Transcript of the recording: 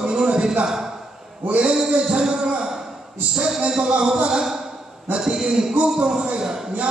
Tu'minuna billah. U ilay nengka i general statement nu Allahu Ta'ala, na tig nin kuntum khaira, nia